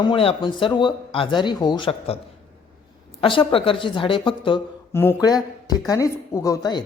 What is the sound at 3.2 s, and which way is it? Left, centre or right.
A woman's voice, left.